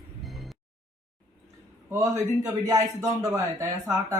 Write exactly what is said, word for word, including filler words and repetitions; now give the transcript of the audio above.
ও সেদিন কা বেডি আইছে দম ডাবায়, তাই চাটা।